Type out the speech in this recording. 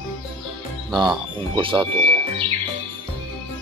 なあ、うんこした後。